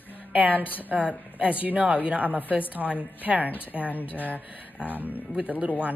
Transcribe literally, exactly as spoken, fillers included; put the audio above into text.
And uh, as you know, you know, I'm a first-time parent, and uh, um, with the little one.